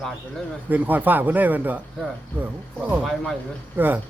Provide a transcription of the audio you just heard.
ลาดกันเลยไหม ขึ้นฮอดฟ้าเพิ่นเลยเพิ่นตัว เออ เออโอ้ ไฟไหม้เลย เออ